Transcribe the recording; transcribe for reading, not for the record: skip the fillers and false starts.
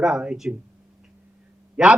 కూడా ఇచ్చింది.